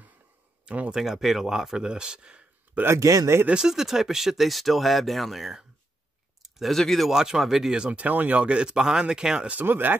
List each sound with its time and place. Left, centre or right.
0.7 s speech: right
0.9 s speech: centre
2.9 s speech: right
3.6 s speech: centre
7.1 s speech: centre
7.7 s speech: right
8.6 s speech: centre
9.5 s speech: right